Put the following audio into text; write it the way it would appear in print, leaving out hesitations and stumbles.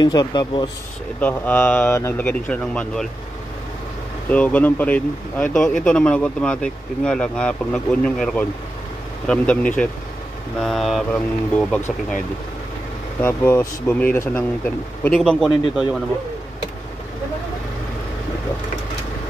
Sensor, tapos ito, naglagay din siya ng manual. So ganun pa rin. Ito naman nag-automatic. Yun nga lang, pag nag-on yung aircon, ramdam ni sir na parang bumabagsak yung ID. Tapos bumili na siya ng pwede ko bang kunin dito yung ano mo? Ito.